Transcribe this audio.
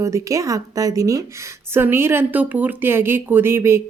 ಅದಕ್ಕೆ ಹಾಕ್ತಾ ಇದ್ದೀನಿ. ಸೊ ನೀರಂತೂ ಪೂರ್ತಿಯಾಗಿ ಕುದಿಬೇಕು.